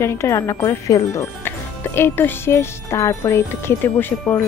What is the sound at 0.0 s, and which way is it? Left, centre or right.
Music, left.